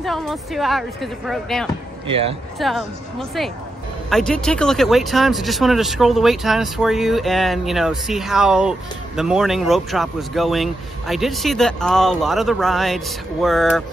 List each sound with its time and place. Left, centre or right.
0.0 s speech: centre
2.0 s speech: centre
2.6 s speech: centre